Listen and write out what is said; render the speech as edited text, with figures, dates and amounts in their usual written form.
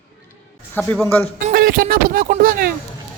Happy Pongal. Pongal சொன்னா புதுமாக கொண்டு வாங்க.